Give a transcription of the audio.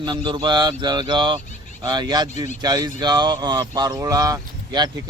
नंदुरबार, जळगाव, या चाळीसगाव, पारोळा या ठिकाणी.